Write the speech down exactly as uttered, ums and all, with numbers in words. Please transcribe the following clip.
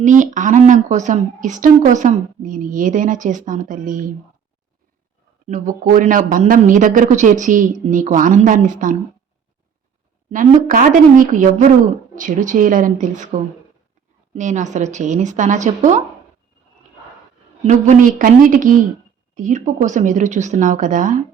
నీ ఆనందం కోసం, ఇష్టం కోసం నేను ఏదైనా చేస్తాను తల్లి. నువ్వు కోరిన బంధం నీ దగ్గరకు చేర్చి నీకు ఆనందాన్నిస్తాను. నన్ను కాదని నీకు ఎవ్వరూ చెడు చేయలేరని తెలుసుకో. నేను అసలు చేయనిస్తానా చెప్పు? నువ్వు నీ కన్నీటికి తీర్పు కోసం ఎదురు చూస్తున్నావు కదా.